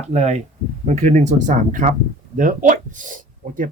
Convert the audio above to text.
เลย มันคือ1ส่วน3ครับ เด้อโอ๊ย โอ้เจ็บ